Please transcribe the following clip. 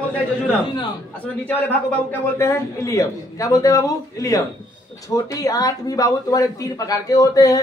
बोलते हैं? जेजुनम। असल नीचे वाले भाग को बाबू क्या बोलते हैं? इलियम। क्या बोलते हैं बाबू? इलियम। तो छोटी आंत भी बाबू तुम्हारे तीन प्रकार के होते हैं।